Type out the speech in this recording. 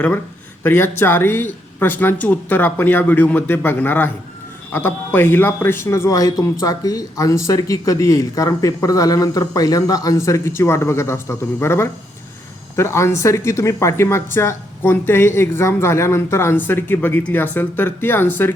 बरोबर? तर या चारही प्रश्नांची उत्तर आपण या व्हिडिओमध्ये बघणार आहे. आता पहिला प्रश्न जो आहे तुमचा की आन्सर की कधी येईल, कारण पेपर झाल्यानंतर पहिल्यांदा आन्सर कीची वाट बघत असता तुम्ही, बरोबर? तर आन्सर की तुम्ही पाठीमागच्या कोणत्याही एक्झाम झाल्यानंतर आन्सर की बघितली असेल तर ती आन्सर.